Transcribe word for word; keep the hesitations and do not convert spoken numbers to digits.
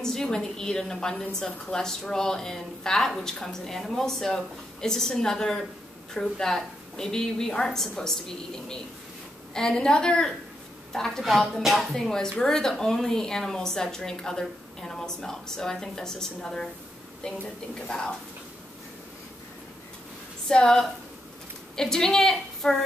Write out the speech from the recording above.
Do when they eat an abundance of cholesterol and fat, which comes in animals. So it's just another proof that maybe we aren't supposed to be eating meat. And another fact about the milk thing was we're the only animals that drink other animals' milk. So I think that's just another thing to think about. So if doing it for